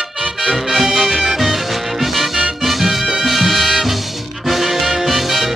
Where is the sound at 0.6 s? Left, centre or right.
Centre.